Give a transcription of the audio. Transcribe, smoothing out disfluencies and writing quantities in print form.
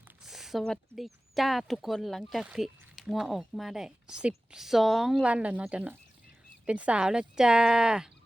สวัสดีจ้าทุกคนหลังจากที่งัวออกมาได้12 วันแล้วเนาะจ้ะเนาะ เป็นสาวแล้วจ้า